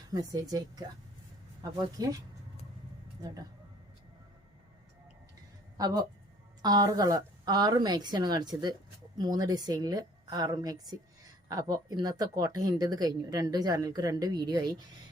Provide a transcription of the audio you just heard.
Message അയക്കുക. അപ്പോൾ okay കേട്ടോ. അപ്പോൾ 6 കളർ 6 മാക്സിയാണ് കാണിച്ചത്, 3 ഡിസൈനിൽ 6 മാക്സി. അപ്പോൾ ഇന്നത്തെ കോട്ട എന്റെത് കഴിഞ്ഞു. 2 ചാനൽക്ക് 2 വീഡിയോ ആയി.